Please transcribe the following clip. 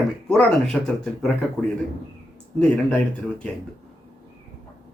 பூராட நட்சத்திரத்தில் பிறக்கக்கூடியது இந்த 2025.